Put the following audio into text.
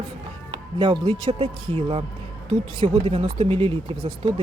Для обличчя та тіла. Тут всього 90 мл за 100.